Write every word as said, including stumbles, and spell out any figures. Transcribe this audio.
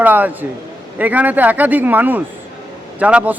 আছে। এখানে তো একাধিক মানুষ যারা বস।